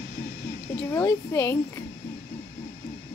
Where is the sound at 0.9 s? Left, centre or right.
Centre.